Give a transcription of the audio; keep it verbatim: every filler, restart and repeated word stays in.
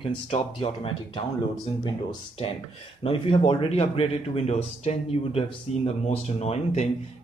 Can stop the automatic downloads in Windows ten. Now if you have already upgraded to Windows ten, you would have seen the most annoying thing.